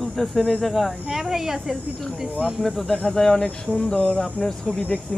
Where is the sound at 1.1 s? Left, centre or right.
Centre.